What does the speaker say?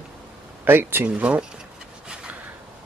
18 volt.